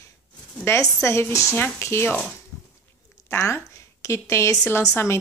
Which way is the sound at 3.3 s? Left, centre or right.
Left.